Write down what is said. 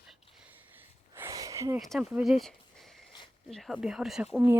Chciałam powiedzieć, że Bachorsiak umie.